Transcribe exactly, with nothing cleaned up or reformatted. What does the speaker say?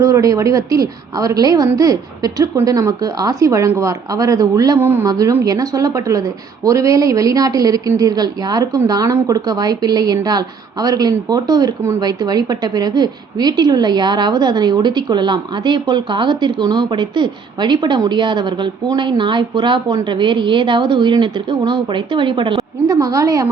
ஒருவருடைய வடிவத்தில் அவர்களே வந்து பெற்றுக்கொண்டு நமக்கு ஆசி வழங்குவார். அவரது உள்ளமும் மகிழும் என சொல்லப்பட்டுள்ளது. ஒருவேளை வெளிநாட்டில் இருக்கின்றீர்கள், யாருக்கும் தானம் கொடுக்க வாய்ப்பில்லை என்றால் அவர்களின் போட்டோவிற்கு முன் வைத்து வழிபட்ட பிறகு வீட்டில் உள்ள யாராவது அதனை உடுத்திக் கொள்ளலாம். அதேபோல் காகத்திற்கு உணவு படைத்து வழிபட முடியாதவர்கள் பூனை, நாய், புறா போன்ற வேறு ஏதாவது உயிரினத்திற்கு உணவு படைத்து வழிபடலாம். இந்த மகாலய.